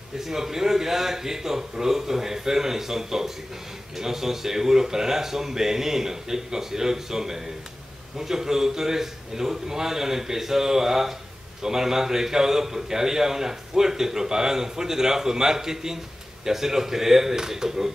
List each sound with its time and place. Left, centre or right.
0.2 s a man's voice: centre